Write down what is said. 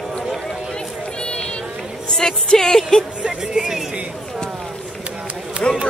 16. 16.